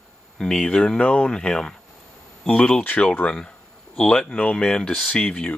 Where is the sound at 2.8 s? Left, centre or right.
Left.